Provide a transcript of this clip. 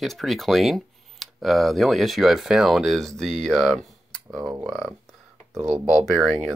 It's pretty clean. The only issue I've found is the little ball bearing.